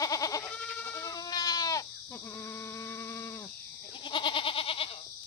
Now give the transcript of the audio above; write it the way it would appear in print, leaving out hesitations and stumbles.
(no speech)